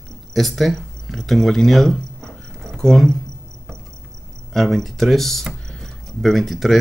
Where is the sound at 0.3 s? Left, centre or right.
Centre.